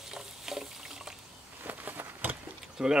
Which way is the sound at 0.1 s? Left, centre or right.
Centre.